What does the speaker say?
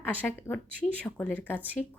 আশা করছি সকলের কাছে।